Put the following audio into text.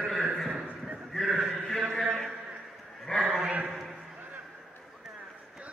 Готовится Мирошниченко, Воронин.